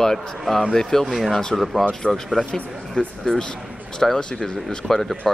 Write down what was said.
But they filled me in on sort of the broad strokes. But I think there's stylistically there's quite a departure.